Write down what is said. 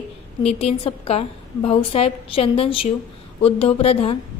Nitin Sapkal, Bhausaheb Chandanshiv, Uddhav Pradhan.